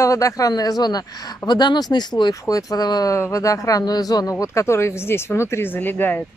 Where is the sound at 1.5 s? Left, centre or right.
Left.